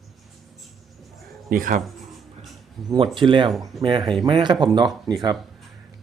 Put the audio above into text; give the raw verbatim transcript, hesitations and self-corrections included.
นี่ครับ งวดที่แล้วแม่ให้มาครับผมเนาะนี่ครับ